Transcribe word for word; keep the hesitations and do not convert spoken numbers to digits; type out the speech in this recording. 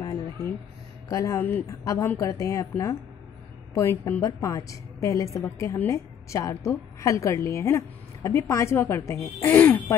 रहीम। कल हम अब हम करते हैं अपना पॉइंट नंबर पाँच। पहले सबक के हमने चार तो हल कर लिए हैं ना, अभी पांचवा करते हैं।